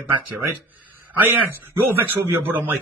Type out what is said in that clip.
Back to you, right? You're vexed over your brother Mike.